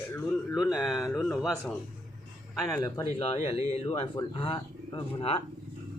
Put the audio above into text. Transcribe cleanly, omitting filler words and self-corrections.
Lub no vaj xoom aib no lawv phaj li los ib yam li lub iPhone 5, iPhone 5.